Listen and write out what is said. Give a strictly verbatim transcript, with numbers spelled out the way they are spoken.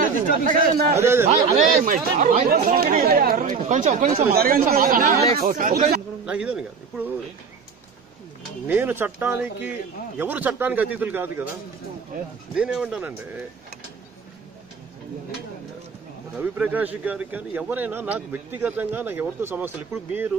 అదే అదే కొంచెం కొంచెం నాకు ఇదని కాదు. ఇప్పుడు నేను చట్టానికి, ఎవరు చట్టానికి అతీతులు కాదు కదా. నేనేమంటానంటే రవిప్రకాష్ గారికి కానీ ఎవరైనా నాకు వ్యక్తిగతంగా నాకు ఎవరితో సమస్యలు. ఇప్పుడు మీరు.